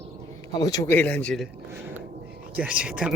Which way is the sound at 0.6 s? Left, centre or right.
Centre.